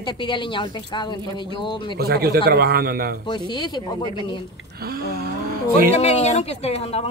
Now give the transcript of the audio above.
Te pide aliñado el pescado, entonces yo me O sea que usted trabajando andaba. Pues sí, pues voy viniendo. Porque me dijeron que ustedes andaban.